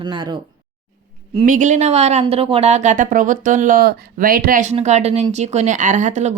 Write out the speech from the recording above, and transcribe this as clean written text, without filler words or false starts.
మిగిలిన వారందరూ కూడా గత ప్రభుత్వంలో white ration card నుంచి కొన్ని అర్హతలు.